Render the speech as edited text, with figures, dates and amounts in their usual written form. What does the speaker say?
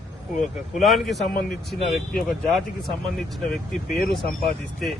ఒక కులానికి సంబంధించిన వ్యక్తి, ఒక జాతికి సంబంధించిన వ్యక్తి పేరు సంపాదిస్తే.